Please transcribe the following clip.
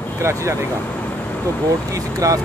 कराची जाने का। तो घोटकी से क्रॉस।